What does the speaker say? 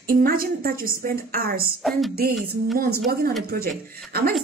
Imagine that you spend hours, spend days, months working on a project, and when it's